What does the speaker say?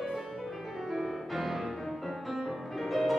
(no speech)